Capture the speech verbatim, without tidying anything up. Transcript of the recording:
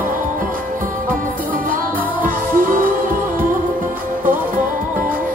I'm still bound to. Oh, oh.